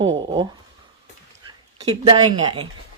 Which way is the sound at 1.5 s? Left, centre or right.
Centre.